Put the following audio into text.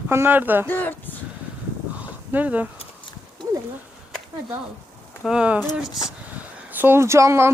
Ha nerede? 4. Nerede? Bu ne lan? Hadi al. Ha. 4. Solucanlan.